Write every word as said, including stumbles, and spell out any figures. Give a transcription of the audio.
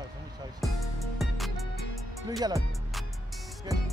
On your toes. Blue, yellow. Good.